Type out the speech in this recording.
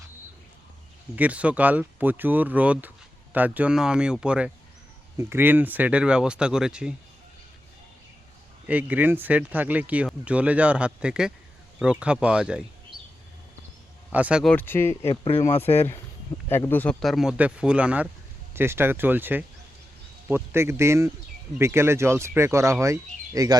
গ্রীষ্মকাল, প্রচুর রোদ, তার জন্য আমি উপরে গ্রিন শেডের ব্যবস্থা করেছি। এই গ্রিন শেড থাকলে কি জ্বলে যাওয়ার হাত থেকে রক্ষা পাওয়া যায়। আশা করছি এপ্রিল মাসের 1-2 সপ্তাহের মধ্যে ফুল আনার চেষ্টা চলছে। প্রত্যেক দিন বিকেলে জল স্প্রে করা হয় এই গাছ।